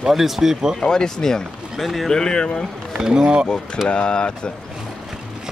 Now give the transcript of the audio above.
What is people? What is name? Bel Air, man. You know. Bucklat.